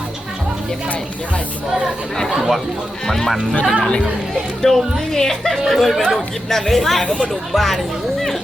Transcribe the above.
จั๊วะมันๆ เลย ดมนี่ไง เฮ้ย ไปดูคลิปนั่นเลย ก็มาดมบ้านี่